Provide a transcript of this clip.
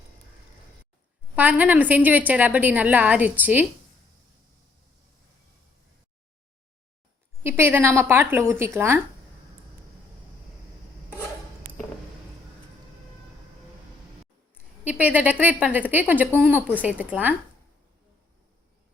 பாருங்கள், நம்ம செஞ்சு வச்ச ரபடி நல்லா ஆறிச்சு. இப்போ இதை நம்ம பாட்டில் ஊற்றிக்கலாம். இப்போ இதை டெக்கரேட் பண்ணுறதுக்கு கொஞ்சம் குங்குமப்பூ சேர்த்துக்கலாம்.